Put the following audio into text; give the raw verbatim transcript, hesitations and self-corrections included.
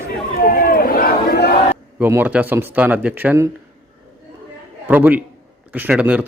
യുവമോർച്ച സംസ്ഥാന അധ്യക്ഷൻ പ്രഫുൽ കൃഷ്ണയുടെ നേതൃത്വത്തിൽ.